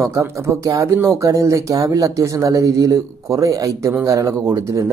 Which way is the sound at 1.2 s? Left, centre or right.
Right.